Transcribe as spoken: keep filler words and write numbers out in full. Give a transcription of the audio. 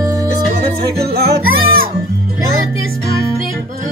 It's gonna take a lot, girl. Oh, nothing's perfect, but.